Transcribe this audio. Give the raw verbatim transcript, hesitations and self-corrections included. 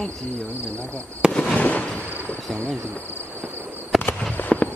机有一点那个，想问一下。